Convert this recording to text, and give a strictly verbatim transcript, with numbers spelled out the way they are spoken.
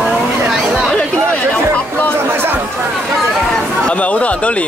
我就見到有人有盒咯。係咪好多人都連？